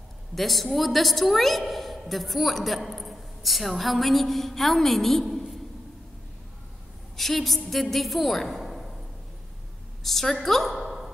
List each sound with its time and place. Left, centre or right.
0.4 s a woman's voice: centre
5.2 s a sound: centre
7.2 s a woman's voice: centre
10.0 s a woman's voice: centre